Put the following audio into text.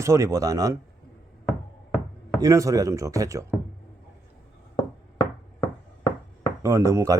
소리보다는 이런 소리가 좀 좋겠죠. 이건 너무.